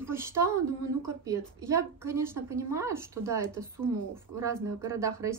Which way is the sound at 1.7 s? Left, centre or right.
Centre.